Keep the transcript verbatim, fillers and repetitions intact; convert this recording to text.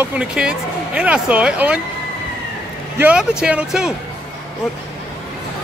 Welcome to Kids, and I saw it on your other channel too. What?